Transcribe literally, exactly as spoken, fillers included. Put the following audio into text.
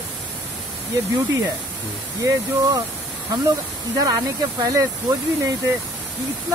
ये ब्यूटी है, ये जो हम लोग इधर आने के पहले सोच भी नहीं थे कि इतना।